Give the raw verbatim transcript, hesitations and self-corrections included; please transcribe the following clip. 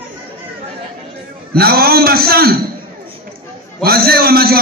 Nawaomba sana wazee wa maziwa.